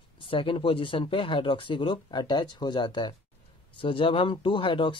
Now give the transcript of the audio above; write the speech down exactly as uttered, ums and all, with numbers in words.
Second position पे hydroxy group attach हो जाता है। सो, जब हम टू हाइड्रोक्सी।